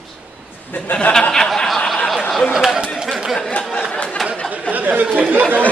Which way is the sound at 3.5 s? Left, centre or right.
Left.